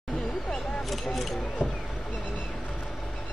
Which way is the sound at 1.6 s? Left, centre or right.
Left.